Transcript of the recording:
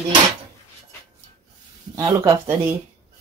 I look after the.